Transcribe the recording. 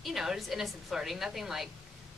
You know, just innocent flirting, nothing like